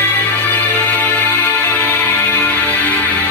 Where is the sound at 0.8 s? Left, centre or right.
Centre.